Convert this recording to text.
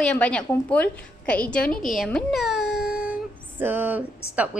Yang banyak kumpul kad hijau ni dia yang menang. So, stop.